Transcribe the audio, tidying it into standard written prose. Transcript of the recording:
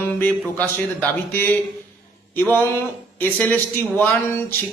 প্রকাশের দাবিতে এবং SLST 1।